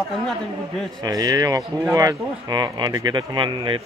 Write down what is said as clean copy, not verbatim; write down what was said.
Katanya tapi gede. Nah, iya, yang nggak kuat. Oh, di kita cuman.